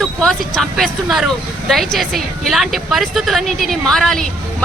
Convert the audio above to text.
కోసి చంపేస్తున్నారు. దయచేసి ఇలాంటి పరిస్థితులన్నింటినీ మారాలి.